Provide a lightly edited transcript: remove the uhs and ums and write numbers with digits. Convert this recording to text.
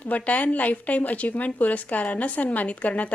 वटायन lifetime achievement पुरस्कारानं सन्मानित करण्यात.